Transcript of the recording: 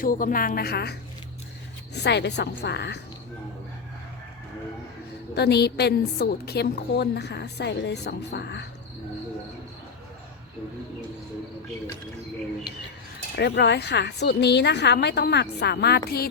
ชูกำลังนะคะ ใส่ไป2ฝา ตัวนี้เป็นสูตรเข้มข้นนะคะ ใส่ไปเลย2ฝา เรียบร้อยค่ะ สูตรนี้นะคะไม่ต้องหมักสามารถที่